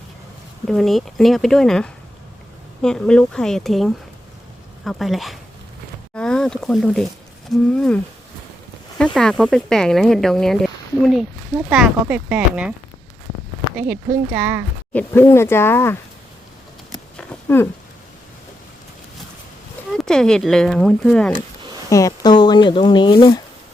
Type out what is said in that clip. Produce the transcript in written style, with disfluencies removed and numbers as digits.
ดูนี้อันนี้เอาไปด้วยนะ เนี่ยไม่รู้ใครทิ้ง เอาไปแหละ ทุกคนดูดิ หน้าตาเขาแปลกๆนะเห็ดดอกเนี้ยเดี๋ยวดูดิหน้าตาเขาแปลกๆนะ แต่เห็ดผึ้งจ้า เห็ดผึ้งนะจ้า เจอเห็ดเหลืองเพื่อนๆแอบโตกันอยู่ตรงนี้เนี่ย